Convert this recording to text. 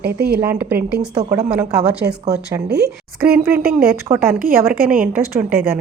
అయితే ఇలాంటి ప్రింటింగ్స్తో కూడా మనం కవర్ చేసుకోవచ్చండి. స్క్రీన్ ప్రింటింగ్ నేర్చుకోవటానికి ఎవరికైనా ఇంట్రెస్ట్ ఉంటే గనుక.